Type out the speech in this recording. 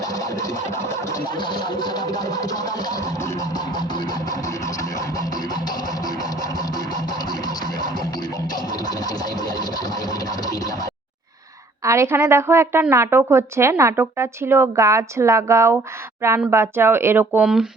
আর এখানে দেখো একটা নাটক হচ্ছে, নাটকটা ছিল গাছ লাগাও প্রাণ বাঁচাও এরকম।